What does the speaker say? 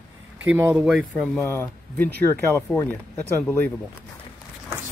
Came all the way from Ventura, California. That's unbelievable.